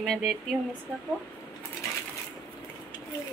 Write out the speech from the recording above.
मैं देती हूँ मिश्का को।